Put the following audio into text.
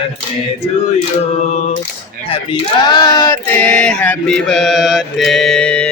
Birthday to you. Happy birthday, happy birthday.